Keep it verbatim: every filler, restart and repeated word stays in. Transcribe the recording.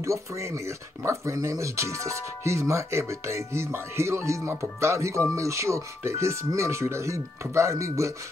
Your friend is. My friend name is Jesus. He's my everything. He's my healer. He's my provider. He gonna make sure that his ministry that he provided me with.